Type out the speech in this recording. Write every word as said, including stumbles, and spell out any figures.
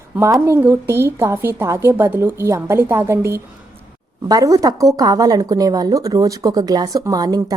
Morning tea, coffee తాగే బదులు ఈ అంబలి తాగండి. బరువు తక్కువ కావాలనుకునే వాళ్ళు రోజుకొక గ్లాసు మార్నింగ్.